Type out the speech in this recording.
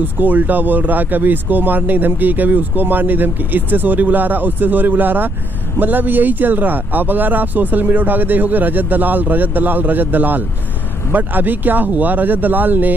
उसको उल्टा बोल रहा, कभी इसको मारने की धमकी, कभी उसको मारने की धमकी, इससे सॉरी बुला रहा, उससे सॉरी बुला रहा, मतलब यही चल रहा। अब अगर आप सोशल मीडिया उठा के देखोगे रजत दलाल, रजत दलाल, रजत दलाल। बट अभी क्या हुआ, रजत दलाल ने